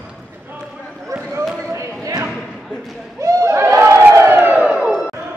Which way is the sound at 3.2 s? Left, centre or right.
Right.